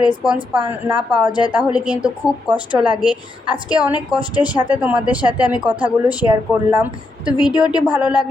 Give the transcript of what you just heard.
Response না পাওয়া যায় তাহলে কিন্তু খুব কষ্ট লাগে। আজকে অনেক কষ্টের সাথে তোমাদের সাথে আমি কথাগুলো শেয়ার করলাম। তো ভিডিওটি ভালো লাগলে।